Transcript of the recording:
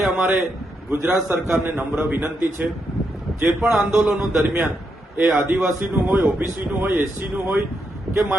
અમારે ગુજરાત સરકારને નમ્ર વિનંતી છે, જે પણ આંદોલનો દરમિયાન એ આદિવાસીનું હોય, ઓબીસીનું હોય, એસસીનું હોય કે